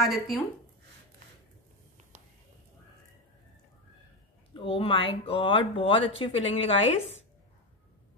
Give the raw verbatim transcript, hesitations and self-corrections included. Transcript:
देती हूँ। ओ my God, बहुत अच्छी फीलिंग है गाइस।